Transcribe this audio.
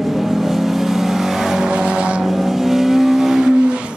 (no speech)